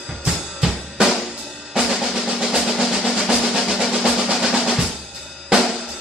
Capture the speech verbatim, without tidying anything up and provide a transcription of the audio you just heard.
(no speech)